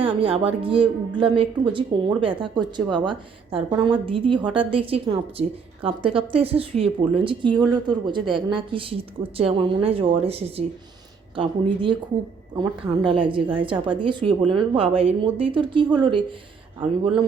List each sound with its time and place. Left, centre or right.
0.0 s a woman's voice: right